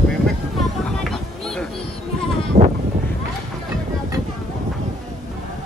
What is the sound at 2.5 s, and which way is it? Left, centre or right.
Sheep, right.